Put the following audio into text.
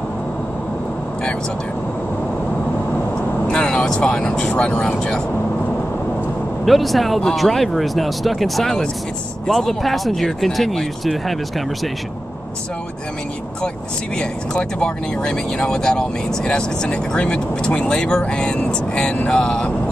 Hey, what's up, dude? No, it's fine. I'm just riding around with Jeff. Notice how the driver is now stuck in silence while the passenger continues to have his conversation. So, I mean, you collect CBA, collective bargaining agreement, you know what that all means. It's an agreement between labor and